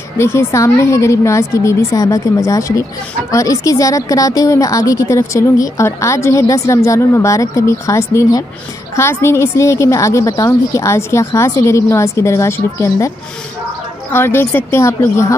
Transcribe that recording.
देखिए सामने है गरीब नवाज़ की बीबी साहिबा के मज़ार शरीफ और इसकी ज़ियारत कराते हुए मैं आगे की तरफ चलूँगी। और आज जो है 10 रमज़ानुल मुबारक का भी ख़ास दिन है। ख़ास दिन इसलिए है कि मैं आगे बताऊँगी कि आज क्या ख़ास है गरीब नवाज़ की दरगाह शरीफ के अंदर। और देख सकते हैं आप लोग यहाँ।